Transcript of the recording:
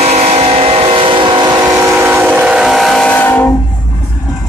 (no speech)